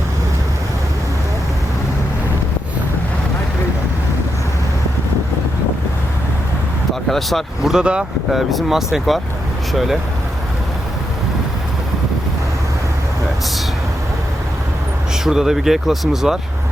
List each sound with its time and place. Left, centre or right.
7.1 s speech: centre
7.8 s speech: centre
8.3 s speech: centre
15.2 s speech: centre